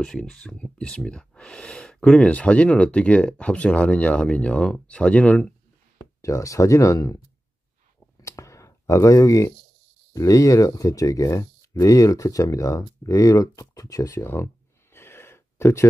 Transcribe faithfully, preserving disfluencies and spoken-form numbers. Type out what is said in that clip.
수 있, 있습니다. 그러면 사진은 어떻게 합성을 하느냐 하면요. 사진을, 자, 사진은 아까 여기 레이어를 했죠. 이게 레이어를 터치합니다. 레이어를 툭 터치했어요. 터치.